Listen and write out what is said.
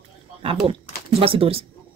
Tá bom. Nos bastidores.